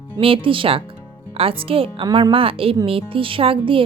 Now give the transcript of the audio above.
মেথি শাক। আজকে আমার মা এই মেথি শাক দিয়ে